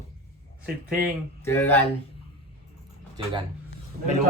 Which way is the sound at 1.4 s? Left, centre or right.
Centre.